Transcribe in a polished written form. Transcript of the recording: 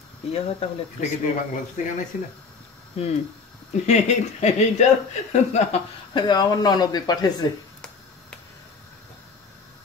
ইয়ে হয় তাহলে একটু এটা কি তুমি বাংলাদেশ থেকে আনাইছিলে? হুম, এইটা না, আমার ননদে পাঠাইছে।